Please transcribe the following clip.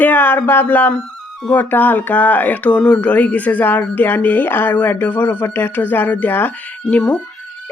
আর ভাবলাম ঘরটা হালকা একটু অনু রয়ে গেছে, জার দেয়া নেই, আর ওয়ার্ডরোবের ওপরটা একটু ঝাড়ু দেয়া নিমু।